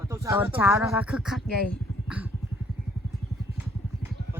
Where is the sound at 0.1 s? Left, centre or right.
Centre.